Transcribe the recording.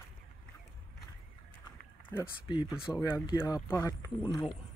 Yes, people, so we a give a part two now.